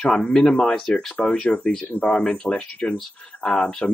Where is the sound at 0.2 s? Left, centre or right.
Centre.